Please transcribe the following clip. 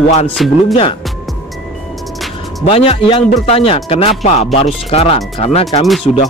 One sebelumnya. Banyak yang bertanya kenapa baru sekarang, karena kami sudah